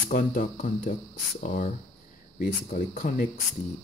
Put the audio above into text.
Contacts are basically connects the